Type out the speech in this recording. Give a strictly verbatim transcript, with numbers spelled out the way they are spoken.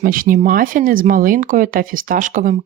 Смачні мафіни з малинкою та фісташковим.